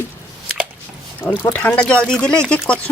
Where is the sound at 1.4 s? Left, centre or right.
Left.